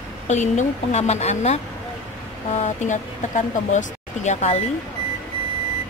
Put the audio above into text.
Pelindung pengaman anak, tinggal tekan tombol 3 kali.